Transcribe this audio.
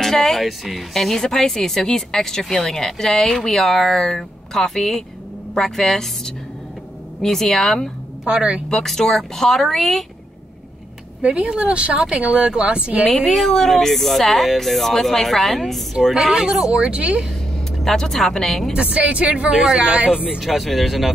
Today. Pisces. And he's a Pisces, so he's extra feeling it. Today we are coffee, breakfast, museum, pottery, bookstore, pottery. Maybe a little shopping, a little Glossier. Maybe a little sex with my friends. Orgy. Maybe a little orgy. That's what's happening. So stay tuned for more, guys. Of me, trust me, there's enough.